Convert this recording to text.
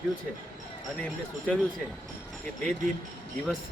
છે અને એમને સૂચવ્યું છે કે 2 દિવસ.